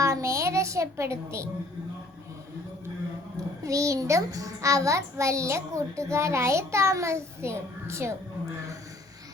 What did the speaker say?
ആമയെ രക്ഷപ്പെടുത്തി. വീണ്ടും അവർ വലിയ കൂട്ടുകാരായി താമസിച്ചു.